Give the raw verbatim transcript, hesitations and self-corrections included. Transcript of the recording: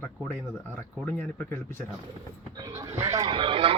Record ചെയ്യുന്നത്. ആ record ഞാനിപ്പോൾ കേൾപ്പിച്ചു തരാം.